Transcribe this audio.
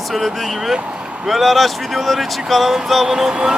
Söylediği gibi. Böyle araç videoları için kanalımıza abone olmayı